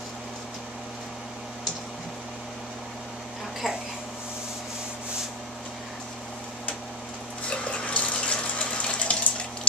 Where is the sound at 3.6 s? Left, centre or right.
Centre.